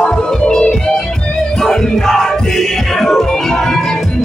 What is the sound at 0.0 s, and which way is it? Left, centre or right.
Music, centre.